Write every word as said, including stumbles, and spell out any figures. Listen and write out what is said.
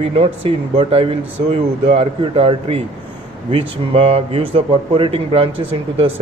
Be not seen, but I will show you the arcuate artery, which uh, gives the perforating branches into the.